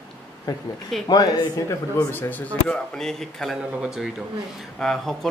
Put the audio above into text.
সেইখিনিয়ে। মই এইখিনিতে সুধিব বিচাৰিছোঁ, যিহেতু আপুনি শিক্ষা লাইনৰ লগত জড়িত, সকলো।